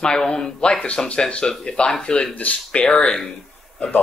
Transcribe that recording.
My own life, there's some sense of if I'm feeling despairing about